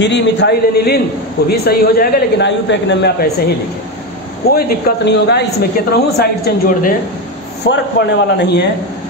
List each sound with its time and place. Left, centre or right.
0.0 s a man's voice: left